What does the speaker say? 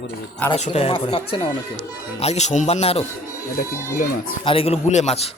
250 টাকা করে। খাচ্ছে না অনেকে। আজকে সোমবার না আরও। এটা কি গুলে মাছ? আর এগুলো গুলে মাছ।